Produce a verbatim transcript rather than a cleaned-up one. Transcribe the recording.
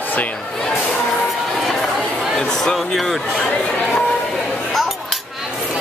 Seen. It's so huge.